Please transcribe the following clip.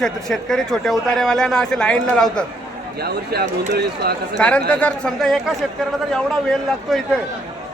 शेतकरी छोट्या उतारेवाल्यांना असे लाईनला लावतात. यावर्षी हा गोंधळ दिसतो, हा कसं? कारण तर जर समजा एका शेतकऱ्याला जर एवढा वेळ लागतो इथे.